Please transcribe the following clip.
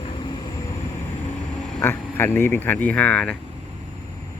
อ่ะ คันนี้เป็นคันที่ 5 นะ